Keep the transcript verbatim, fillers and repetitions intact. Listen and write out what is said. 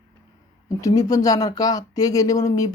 तुम्ही पण जाणार का? ते गेले म्हणून मी.